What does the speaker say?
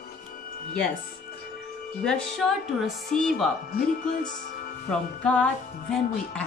Yes, we are sure to receive our miracles from God when we